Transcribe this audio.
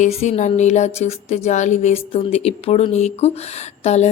నన్నిలా చూస్తే జాలి వేస్తుంది. ఇప్పుడు నీకు తల.